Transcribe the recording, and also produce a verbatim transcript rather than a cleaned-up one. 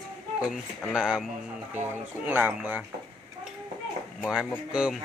Cơm là thì cũng làm một hai mâm cơm.